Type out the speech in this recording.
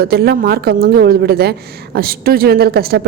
ಅದೆಲ್ಲ ಮಾರ್ಕ್ ಹಂಗಂಗೆ ಉಳಿದ್ಬಿಟ್ಟಿದೆ. ಅಷ್ಟು ಜೀವನದಲ್ಲಿ ಕಷ್ಟ.